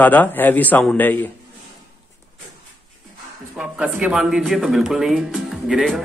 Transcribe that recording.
ज़्यादा heavy sound है ये। इसको आप कस के बांध दीजिए तो बिल्कुल नहीं गिरेगा।